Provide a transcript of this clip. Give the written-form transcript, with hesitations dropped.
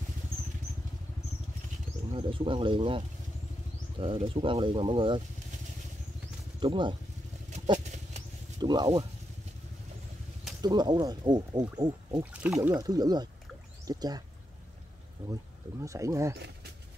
Nó để xuống ăn liền nha. Trời ơi, để xuống ăn liền rồi mọi người ơi. Trúng rồi. Trúng ổ rồi. Trúng ổ rồi. Ô ô ô ô, thứ dữ rồi, thứ dữ rồi. Chết cha. Rồi, đừng nó xảy nha.